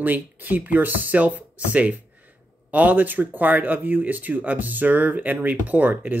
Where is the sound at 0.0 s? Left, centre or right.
Right.